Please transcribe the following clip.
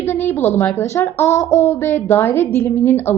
Bir de neyi bulalım arkadaşlar? AOB daire diliminin alanı.